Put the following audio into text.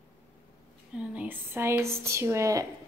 Got a nice size to it.